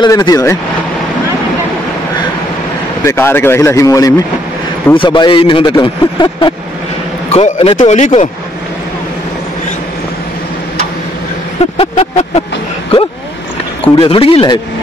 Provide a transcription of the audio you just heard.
දෙන්න තියෙනවා ඈ. අපේ කාර් එක වැහිලා හිම වලින් මේ පූස බයේ ඉන්නේ හොඳටම. කො නැතු ඔලි කෝ? කො කූඩුව ඇතුළට ගිහිල්ලා.